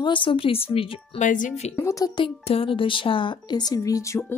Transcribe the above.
Não é sobre isso o vídeo, mas enfim. Eu vou estar tentando deixar esse vídeo um